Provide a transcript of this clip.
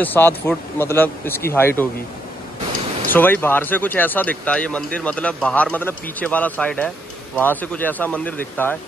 7 foot मतलब इसकी height होगी। सो भाई बाहर से कुछ ऐसा दिखता है ये मंदिर, मतलब बाहर मतलब पीछे वाला साइड है, वहाँ से कुछ ऐसा मंदिर दिखता है।